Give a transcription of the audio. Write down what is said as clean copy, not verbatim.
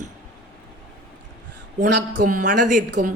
உனக்கும் மனதிற்கும்.